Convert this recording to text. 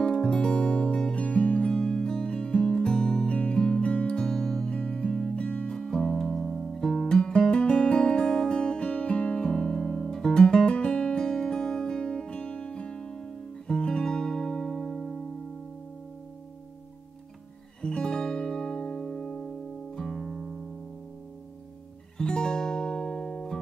(no speech)